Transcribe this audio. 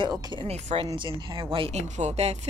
Little kitteny friends in here waiting for their food.